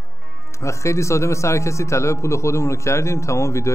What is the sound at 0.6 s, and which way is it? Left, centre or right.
Speech, left.